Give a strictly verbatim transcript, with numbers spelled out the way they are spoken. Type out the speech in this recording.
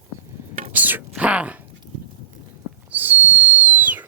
Ha.